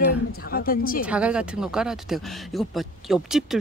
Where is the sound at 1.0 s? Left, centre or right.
Centre.